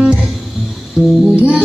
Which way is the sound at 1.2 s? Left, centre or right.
Right.